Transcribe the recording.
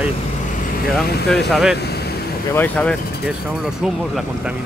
Que van ustedes a ver, o que vais a ver, que son los humos, la contaminación.